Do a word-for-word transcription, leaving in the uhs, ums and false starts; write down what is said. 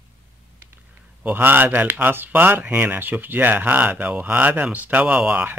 وهذا الأصفر هنا. شوف جاء هذا وهذا مستوى واحد.